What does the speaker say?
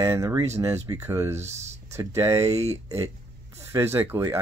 And the reason is because today it physically,